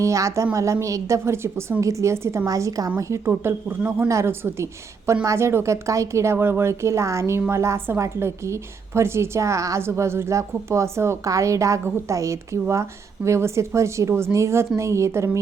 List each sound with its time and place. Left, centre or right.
0.0 s a woman's voice: right
2.5 s a woman's voice: right
3.0 s a woman's voice: right